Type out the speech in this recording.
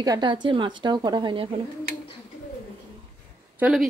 কাটা আছে, মাছটাও করা হয়নি এখনো। চলো।